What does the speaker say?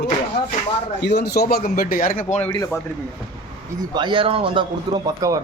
கொடுத்துருவோம். இது வந்து sofa cum bed, யாருக்குமே போன வீடியோவில் பார்த்துருப்பீங்க. இது இப்போ 5000 வந்தால் கொடுத்துருவோம், பக்காவாக.